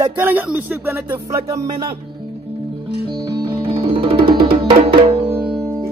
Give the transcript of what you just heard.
Kɛnɛ misi gbɛnɛ tɛ fulakɛ mɛnna.